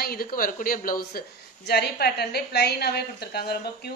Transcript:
இதுக்கு வரக்கூடிய பிளவுஸ் ஜரி பேட்டர்ன்லேயே பிளைனாவே கொடுத்துருக்காங்க. ரொம்ப.